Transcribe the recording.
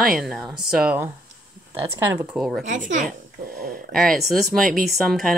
Lion now, so that's kind of a cool rookie to get. Cool. All right, so this might be some kind